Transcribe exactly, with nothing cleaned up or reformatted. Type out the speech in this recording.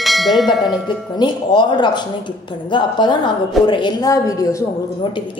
Bell பட்டனை click பண்ணி all ஆப்ஷனை கிளிக் பண்ணுங்கள். அப்போ தான் நாங்கள் போடுற எல்லா வீடியோஸும் உங்களுக்கு நோட்டிஃபிகேஷன்.